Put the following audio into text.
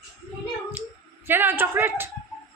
খেয়ে নাও চকলেট।